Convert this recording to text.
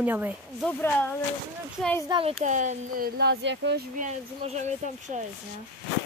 Dobra, ale no przynajmniej znamy ten las jakoś, więc możemy tam przejść, nie?